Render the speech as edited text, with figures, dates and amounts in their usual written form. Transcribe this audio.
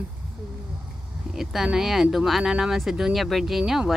Ito na yan. Dumaan na naman si Doña Virginia.